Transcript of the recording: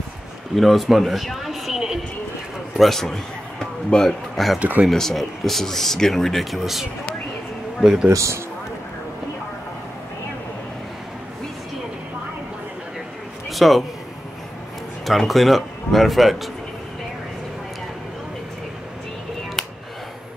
You know, it's Monday. Wrestling. But I have to clean this up. This is getting ridiculous. Look at this. So, time to clean up. Matter of fact,